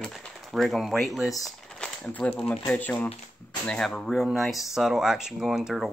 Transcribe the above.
Rig them weightless and flip them and pitch them. And they have a real nice subtle action going through the